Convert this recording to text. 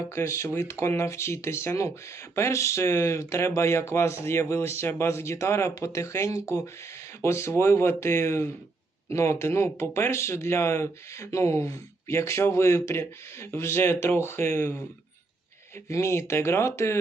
Швидко навчитися? Ну, перше, треба, як у вас з'явилася бас-гітара, потихеньку освоювати ноти. Ну, по-перше, ну, якщо ви вже трохи вмієте грати,